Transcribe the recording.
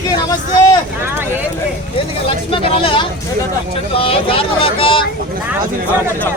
నమస్తే. ఎందుకు లక్ష్మక్క రాలేదా? దారుణమాక.